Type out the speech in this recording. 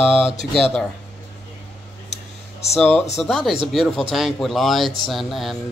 together. So that is a beautiful tank with lights and